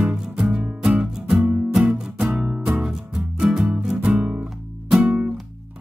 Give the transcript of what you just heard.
(no speech)